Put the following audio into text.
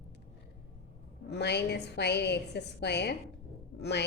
Minus 5x square.